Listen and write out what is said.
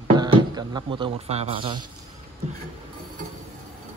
Ta chỉ cần lắp motor một pha vào thôi.